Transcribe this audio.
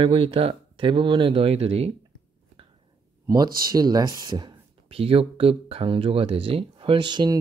알고 있다. 대부분의 너희들이 much less, 비교급 강조가 되지. 훨씬.